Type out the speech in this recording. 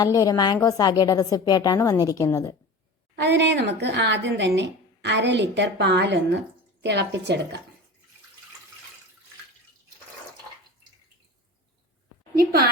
നല്ലൊരു മാംഗോ സാഗയുടെ റെസിപ്പിയായിട്ടാണ് വന്നിരിക്കുന്നത്. അതിനായി നമുക്ക് ആദ്യം തന്നെ 1/2 ലിറ്റർ പാലൊന്ന് തിളപ്പിച്ചെടുക്കാം. ഇനി